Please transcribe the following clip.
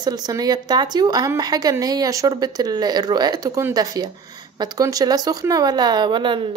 الصينية بتاعتي. واهم حاجة ان هي شوربة الرقاق تكون دافية، ما تكونش لا سخنة ولا.